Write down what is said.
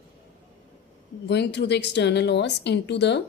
Going through the external os into the